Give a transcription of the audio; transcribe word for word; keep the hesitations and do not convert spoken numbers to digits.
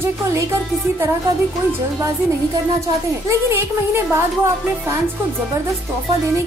को लेकर किसी तरह का भी कोई जल्दबाजी नहीं करना चाहते हैं, लेकिन एक महीने बाद वो अपने फैंस को जबरदस्त तोहफा देने।